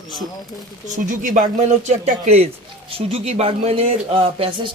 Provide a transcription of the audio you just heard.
Suzuki Bergman হচ্ছে একটা craze. Suzuki বার্গম্যানের passage.